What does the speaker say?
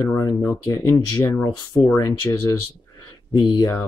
Been running Nokia. In general, 4 inches is the